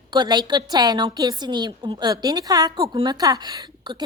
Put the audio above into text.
กดไลค์กดแชร์น้องเคสนีอุ่มเอิบด้วยนะคะ ขอบคุณมากค่ะกด